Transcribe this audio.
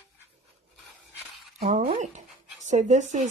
All right, so this is